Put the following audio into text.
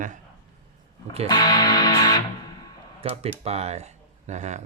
นะ โอเค ก็ปิดไปนะฮะ